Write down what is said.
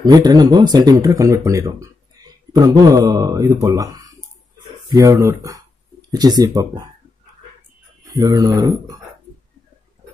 மீட்டரை நம்ம சென்டிமீட்டரை கன்வெர்ட் பண்ணிடுறோம். இப்போ நம்ம இது போடலாம். 700 HCF பார்ப்போம். 700.